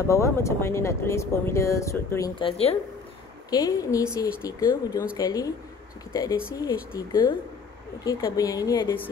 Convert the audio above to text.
Bawah macam mana nak tulis formula struktur ringkas dia. Okey, ni CH3 hujung sekali. So kita ada CH3. Okey, karbon yang ini ada.